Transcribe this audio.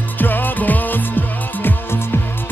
Troubles.